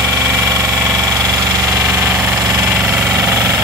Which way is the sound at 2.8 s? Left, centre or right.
Centre.